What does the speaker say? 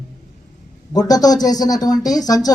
గుడ్డతో చేసినటువంటి సంచులు.